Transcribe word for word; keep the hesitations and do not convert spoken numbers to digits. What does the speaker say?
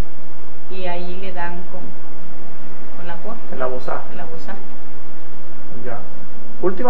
Y ahí le dan con, con la porra. En la bozá. En la bozá. Ya. Última.